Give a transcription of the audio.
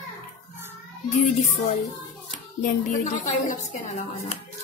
Beautiful. Then beautiful. Naka-timelapse ka na lang, ano?